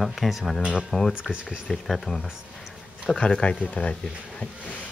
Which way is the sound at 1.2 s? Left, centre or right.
Right.